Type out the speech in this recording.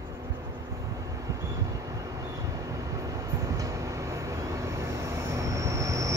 (no speech)